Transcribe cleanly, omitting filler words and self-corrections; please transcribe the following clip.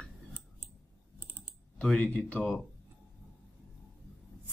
তৈরিকৃত।